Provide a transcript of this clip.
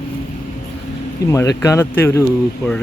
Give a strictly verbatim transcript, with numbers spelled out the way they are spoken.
ഈ മഴക്കാലത്തെ ഒരു പുഴ.